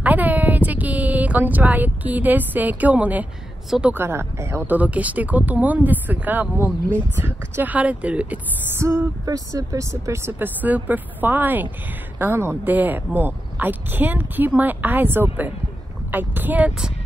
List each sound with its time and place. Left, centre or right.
0.0 s a sound: right
3.9 s speech: right
4.7 s speech: centre
8.7 s speech: right
10.4 s speech: right